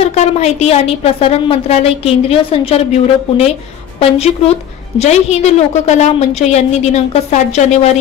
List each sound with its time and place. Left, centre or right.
0.0 s a woman's voice: left